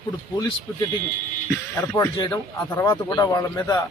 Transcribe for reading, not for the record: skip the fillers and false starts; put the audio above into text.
ఇప్పుడు police picketing ఏర్పాటు చేయడం, ఆ తర్వాత కూడా వాళ్ళ మీద.